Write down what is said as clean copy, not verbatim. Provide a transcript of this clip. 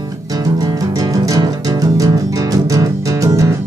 (no speech)